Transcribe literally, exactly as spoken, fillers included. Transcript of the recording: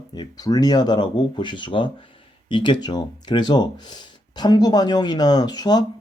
예, 불리하다라고 보실 수가 있겠죠. 그래서 탐구 반영이나 수학.